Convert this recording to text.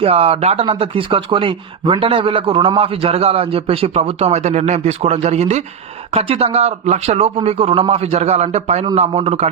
డేటానంతా తీసుకొచ్చుకొని వెంటనే వీళ్లకు రుణమాఫీ జరగాలని చెప్పేసి ప్రభుత్వం అయితే నిర్ణయం తీసుకోవడం జరిగింది. ఖచ్చితంగా 1,00,000 లోపు మీకు రుణమాఫీ జరగాలంటే పైన అమౌంట్ను కట్.